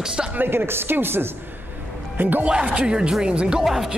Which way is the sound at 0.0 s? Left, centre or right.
Centre.